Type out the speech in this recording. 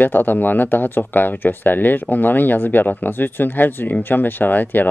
Ədəbiyyat adamlarına daha çox qayğı göstərilir, onların yazıb yaratması üçün hər cür imkan və şərait yaradılır.